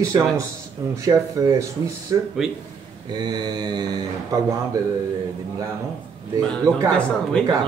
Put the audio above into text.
C'est un chef suisse, pas loin de Milano, de Locarno. Oui, Locarno.